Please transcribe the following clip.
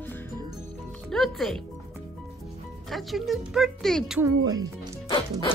Lucy, that's your new birthday toy.